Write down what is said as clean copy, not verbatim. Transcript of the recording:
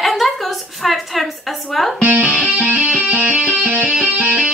And that goes 5 times as well.